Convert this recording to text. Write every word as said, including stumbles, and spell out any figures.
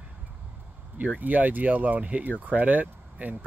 Your E I D L loan hit your credit and